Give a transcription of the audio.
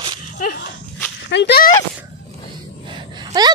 Antas! Wala.